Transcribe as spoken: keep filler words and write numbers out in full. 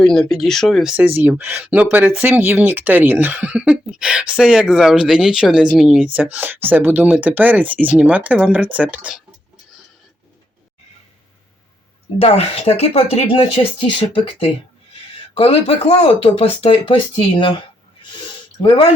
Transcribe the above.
Щойно підійшов і все з'їв. Но перед цим їв нектарин. Все як завжди, нічого не змінюється. Все, буду мити перець і знімати вам рецепт. Да, таки потрібно частіше пекти. Коли пекла, ото постійно, вивалювала.